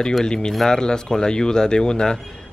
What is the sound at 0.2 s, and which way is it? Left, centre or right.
Speech, centre.